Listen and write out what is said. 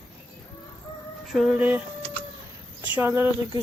Şöyle dışarılara da.